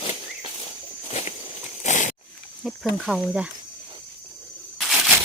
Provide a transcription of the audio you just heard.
เห็ดเพิงเขาจ้ะ